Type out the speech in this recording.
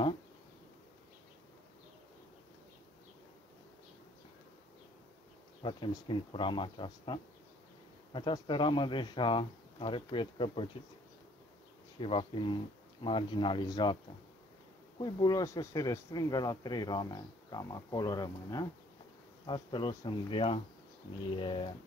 Facem schimb cu rama aceasta. Această ramă deja are puiet căpăciți și va fi marginalizată. Cuibul o să se restrângă la 3 rame, cam acolo rămâne. Astfel o să-mi dea mie.